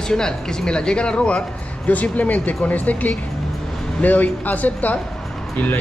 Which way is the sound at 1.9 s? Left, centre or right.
Left.